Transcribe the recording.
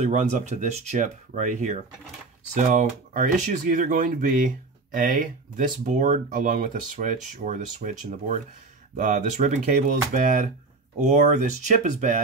Runs up to this chip right here. So our issue is either going to be A, this board along with a switch, or the switch and the board. This ribbon cable is bad, or this chip is bad.